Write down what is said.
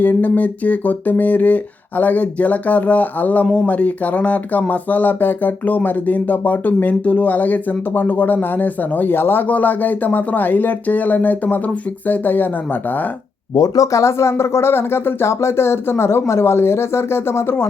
ఎండుమిర్చి, కొత్తిమీర, అలాగే జీలకర్ర, అల్లము, మరి కర్ణాటక మసాలా ప్యాకెట్లు, మరి దీంతో పాటు మెంతులు, అలాగే చింతపండు కూడా నానేసాను. ఎలాగోలాగైతే మాత్రం హైలైట్ చేయాలని అయితే మాత్రం ఫిక్స్ అయితే అయ్యాను అనమాట. బోట్లో కళాశాల అందరూ కూడా వెనకతలు చేపలు అయితే ఏరుతున్నారు. మరి వాళ్ళు వేరేసరికి అయితే మాత్రం.